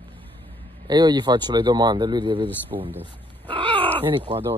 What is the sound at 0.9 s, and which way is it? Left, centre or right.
Speech, centre.